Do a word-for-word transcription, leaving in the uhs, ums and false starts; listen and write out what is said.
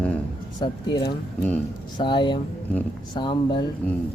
சத்திரம், ம் சாயம், ம் சாம்பல். ம்.